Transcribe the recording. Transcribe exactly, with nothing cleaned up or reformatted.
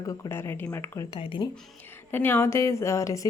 ಕೂಡ ರೆಡಿ ಮಾಡ್ಕೊಳ್ತಾ ಇದ್ದೀನಿ. ನಾನು ಯಾವುದೇ ರೆಸಿಪಿ.